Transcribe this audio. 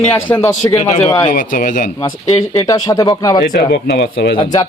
নিয়ে আসলেন দর্শকের মাঝে ভাই? বকনা বাচ্চা ভাইজান। এটার সাথে বকনা বাচ্চা। এটা বকনা বাচ্চা ভাইজান। আর।